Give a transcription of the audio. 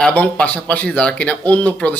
এবং পাশাপাশি যারা কিনা অন্য প্রদেশ।